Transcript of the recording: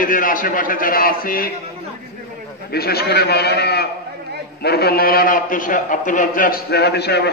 আশেপাশে যারা আছি, বিশেষ করে মাওলানা মরহুম মাওলানা আব্দুর রাজ্জাক জেহাদি সাহেব।